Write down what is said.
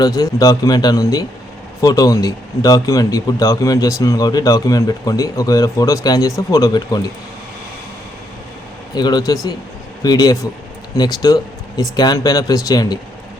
వచ్చేసి డాక్యుమెంట్ అని ఉంది, ఫోటో ఉంది. డాక్యుమెంట్ ఇప్పుడు డాక్యుమెంట్ చేస్తున్నాను కాబట్టి డాక్యుమెంట్ పెట్టుకోండి. ఒకవేళ ఫోటో స్కాన్ చేస్తే ఫోటో పెట్టుకోండి. ఇక్కడ వచ్చేసి PDF. Next ఈ స్కాన్ పైన ప్రెస్ చేయండి.